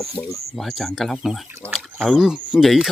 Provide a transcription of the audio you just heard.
Bự. Quá trời cá lóc nữa. Ừ, cái gì.